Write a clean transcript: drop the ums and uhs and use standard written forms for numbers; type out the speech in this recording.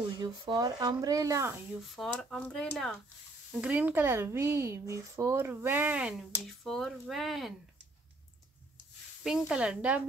U for umbrella, U for umbrella. Green color V, V for van, V for van. Pink color.